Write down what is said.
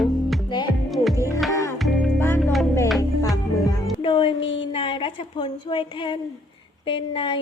และหมู่ที่ 5 บ้านดอนแบกปากเหมือง โดยมีนายรัชพลช่วยแท่น เป็นนาย